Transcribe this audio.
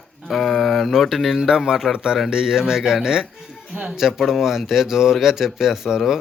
నోటి నిండా మాట్లాడతారండి. ఏమే కానీ చెప్పడము అంతే, జోరుగా చెప్పేస్తారు.